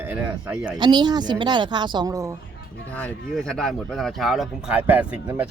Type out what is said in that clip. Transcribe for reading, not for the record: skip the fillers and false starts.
ไอ้เนี่ยไซส์ใหญ่ อันนี้50ไม่ได้เหรอคะเอา2 โล ไม่ได้เลยพี่เอ้ยถ้าได้หมดตั้งแต่เช้าแล้วผมขาย80นั่นมา